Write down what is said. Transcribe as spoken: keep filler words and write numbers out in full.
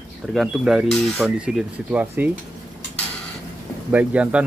Tergantung dari kondisi dan situasi, baik jantan.